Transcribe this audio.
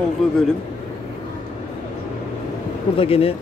Olduğu bölüm. Burada gene.